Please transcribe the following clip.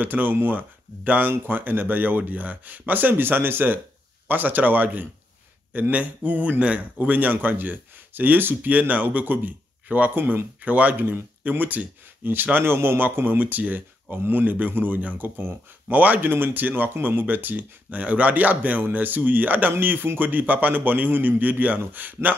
Bɛtena wo mu a, daa nkwa na ɛbɛyɛ wo dea. M'asɛmbisa ne sɛ, woasakyera w'adwen? Ɛnnɛ, wowu nnɛ a, wobɛnya nkwagyeɛ? Sɛ Yesu pue nnɛ a, wobɛkɔ bi? Hwɛ w'akoma mu, hwɛ w'adwene mu. Emu te? Nhyira ne wɔn a wɔn akoma mu teɛ, wɔn na ɛbɛhunu Onyankopɔn. Ma w'adwene mu nte na w'akoma mu bɛte, na Awurade abɛn wo na asi wo yie. Adam ne Eve nkɔdii papa ne bɔne ho nimdeɛ dua no, na.